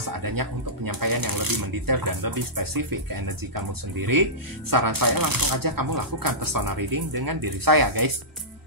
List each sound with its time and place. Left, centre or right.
0.0 s speech: right